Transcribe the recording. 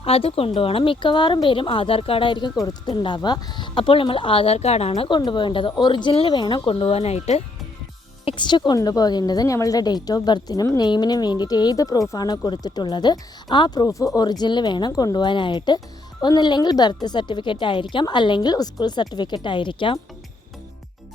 അത് കൊണ്ടുപോകണം. മിക്കവാറും പേരും ആധാർ കാർഡായിരിക്കും കൊടുത്തിട്ടുണ്ടാവുക. അപ്പോൾ നമ്മൾ ആധാർ കാർഡാണ് കൊണ്ടുപോകേണ്ടത്. ഒറിജിനൽ വേണം കൊണ്ടുപോകാനായിട്ട്. നെക്സ്റ്റ് കൊണ്ടുപോകേണ്ടത് നമ്മളുടെ ഡേറ്റ് ഓഫ് ബർത്തിനും നെയിമിനും വേണ്ടിയിട്ട് ഏത് പ്രൂഫാണോ കൊടുത്തിട്ടുള്ളത് ആ പ്രൂഫ് ഒറിജിനൽ വേണം കൊണ്ടുപോകാനായിട്ട്. ഒന്നില്ലെങ്കിൽ ബർത്ത് സർട്ടിഫിക്കറ്റ് ആയിരിക്കാം, അല്ലെങ്കിൽ സ്കൂൾ സർട്ടിഫിക്കറ്റ് ആയിരിക്കാം.